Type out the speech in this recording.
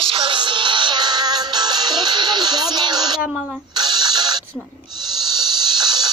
Prostě tam žádný nedám, ale jsme.